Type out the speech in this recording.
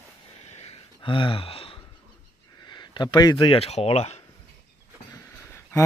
哎呀，这被子也潮了。